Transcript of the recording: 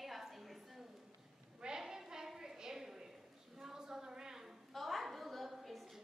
Chaos in here soon. Wrapping paper everywhere. Smiles all around. Oh, I do love Christmas.